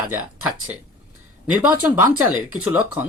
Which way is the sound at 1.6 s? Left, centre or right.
Centre.